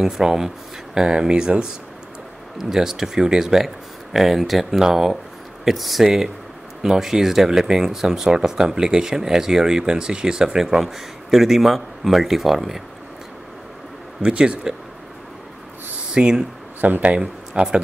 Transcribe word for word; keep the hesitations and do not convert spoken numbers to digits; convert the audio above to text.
From uh, measles just a few days back, and now it's a now she is developing some sort of complication. As here you can see, she is suffering from erythema multiforme, which is seen sometime after.